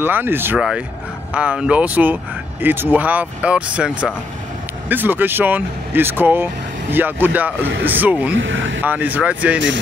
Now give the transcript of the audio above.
Land is dry, and also it will have health center. This location is called Yaguda Zone and is right here in